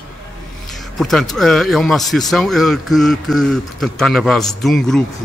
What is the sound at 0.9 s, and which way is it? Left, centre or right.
Speech, centre.